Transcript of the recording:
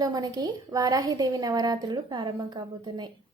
మనకి వారాహిదేవి నవరాత్రులు ప్రారంభం కాబోతున్నాయి.